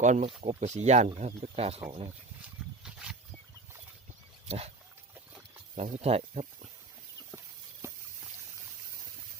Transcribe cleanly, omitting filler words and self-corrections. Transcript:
ก่อนมันกบกับสีย่านครับไม่กล้าเขานะครับ นะ หลังสุดท้ายครับ